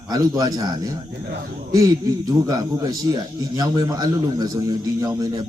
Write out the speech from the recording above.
ဘာလို့သွားကြရလဲ။အေးဒီတို့ကဟိုဘက်ရှိရဒီညောင်ပင်မှာအလုတ်လုပ်မယ်ဆိုရင်ဒီညောင်ပင်နဲ့။